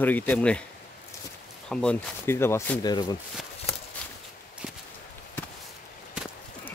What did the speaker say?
흐르기 때문에 한번 들여다봤습니다, 여러분.